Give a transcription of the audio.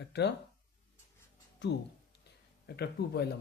একটা 2, একটা 2 পাইলাম।